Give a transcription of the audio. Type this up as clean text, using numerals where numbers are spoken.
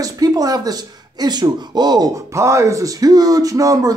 People have this issue. Oh, pi is this huge number.